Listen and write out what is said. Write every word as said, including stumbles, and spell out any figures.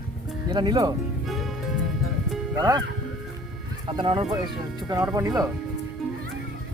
এটা নিল দাদা, হাতে নাড়ানোর পর, চুপটা নেওয়ার পর নিল।